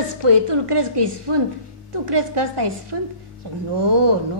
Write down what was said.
Spui, tu nu crezi că e sfânt? Tu crezi că ăsta e sfânt? Zic, nu, nu.